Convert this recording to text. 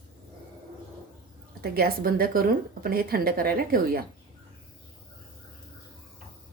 आता गॅस बंद करून आपण हे थंड करायला ठेवूया.